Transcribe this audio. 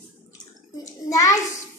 Nice.